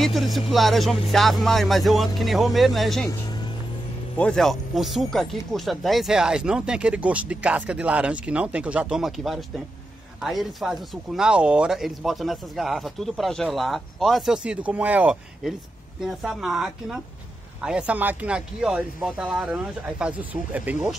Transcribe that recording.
Litro de suco de laranja, homem disse, ave Maria, mas eu ando que nem Romeiro, né, gente? Pois é, ó, o suco aqui custa R$ 10, não tem aquele gosto de casca de laranja, que não tem, que eu já tomo aqui vários tempos. Aí eles fazem o suco na hora, eles botam nessas garrafas tudo pra gelar. Olha, seu Cido, como é, ó. Eles têm essa máquina, aí essa máquina aqui, ó, eles botam a laranja, aí faz o suco, é bem gostoso.